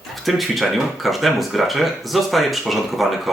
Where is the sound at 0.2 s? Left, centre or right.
Centre.